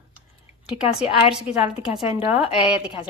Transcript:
Dikasih air sekitar 3 sendok, 3.